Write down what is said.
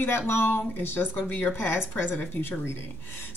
That long. It's just going to be your past, present, and future reading.